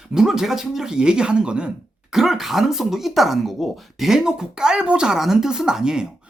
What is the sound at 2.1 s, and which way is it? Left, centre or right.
Speech, centre.